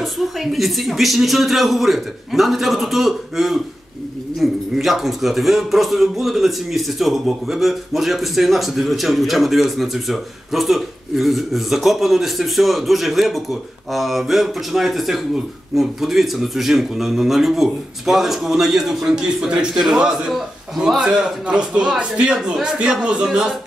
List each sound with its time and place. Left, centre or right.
0.0 s a man's voice: centre